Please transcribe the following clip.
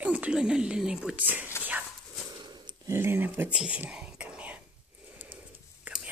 Ein kleiner Lenneputzel. Ja. Lenneputzelchen, komm her. Komm her.